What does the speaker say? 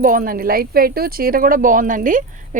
బాగుందండి. Light weight చీర కూడా బాగుందండి.